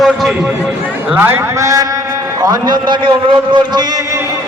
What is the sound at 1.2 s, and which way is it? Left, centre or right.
Speech, right.